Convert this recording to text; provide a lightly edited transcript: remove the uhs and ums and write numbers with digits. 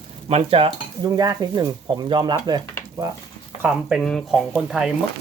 มันจะยุ่งยากนิดหนึ่งผมยอมรับเลยว่าความเป็นของคนไทยเมื่อ